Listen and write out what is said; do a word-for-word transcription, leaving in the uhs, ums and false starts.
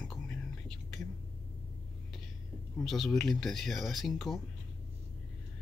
Miren, me equivoqué. Vamos a subir la intensidad a cinco.